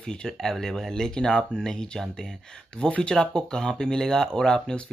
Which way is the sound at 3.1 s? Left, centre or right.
Left.